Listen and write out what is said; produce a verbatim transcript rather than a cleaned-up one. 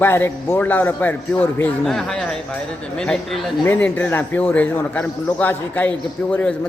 बाहेर एक बोर्ड लावला पाहिजे प्युअर व्हेज म्हणून. आहे आहे बाहेरच मेन एंट्रीला. मेन एंट्री ना प्युअर व्हेज म्हणून, कारण लोक अशी काही प्युअर व्हेज.